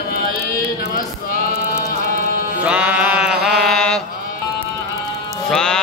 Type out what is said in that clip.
नमः स्वाहा। स्वाहा।